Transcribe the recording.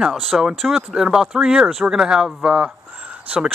So in about 3 years, we're going to have some